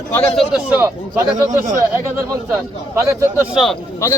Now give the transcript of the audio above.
পাকা 1400, পাকা 1400, 1050, পাকা 1400, পাকা।